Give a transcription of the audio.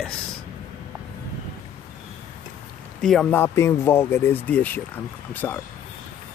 Deer, I'm not being vulgar. It is deer shit. I'm sorry.